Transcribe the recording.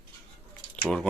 So we're